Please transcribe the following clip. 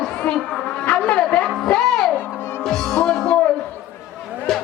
আপনারা দেখছে? কই কই?